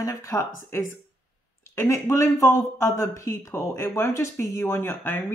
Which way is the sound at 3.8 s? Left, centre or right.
Left.